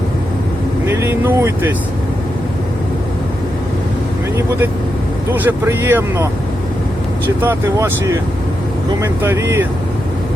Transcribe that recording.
Не лінуйтесь. Мені буде дуже приємно читати ваші коментарі.